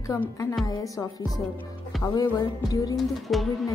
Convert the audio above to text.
Become an IAS officer. However, during the COVID-19.